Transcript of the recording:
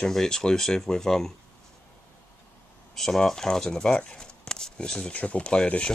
HMV exclusive with some art cards in the back. This is a triple play edition.